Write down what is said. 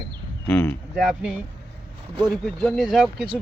হুম। যে আপনি গরিবের জন্য যা হোক কিছু।